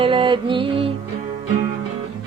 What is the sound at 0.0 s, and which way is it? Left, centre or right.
Mantra, centre.